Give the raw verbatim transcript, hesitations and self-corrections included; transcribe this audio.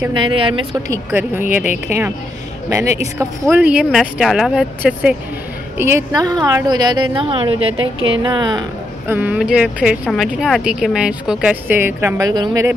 बनाए तो यार मैं इसको ठीक कर रही हूँ। ये देख रहे हैं आप, मैंने इसका फुल ये मैस डाला हुआ है अच्छे से। ये इतना हार्ड हो जाता है, इतना हार्ड हो जाता है कि ना मुझे फिर समझ नहीं आती कि मैं इसको कैसे क्रम्बल करूँ। मेरे।